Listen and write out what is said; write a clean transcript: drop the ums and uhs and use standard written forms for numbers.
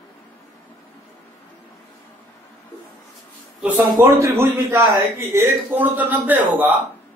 तो समकोण त्रिभुज में क्या है कि एक कोण तो 90 होगा।